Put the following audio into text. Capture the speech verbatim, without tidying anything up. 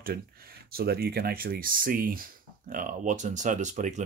So that you can actually see uh, what's inside this particular.